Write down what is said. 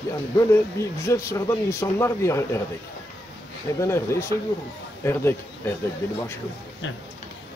Yani böyle bir güzel sıradan insanlar diye Erdek. Ben Erdek'i seviyorum. Erdek benim aşkım. Evet.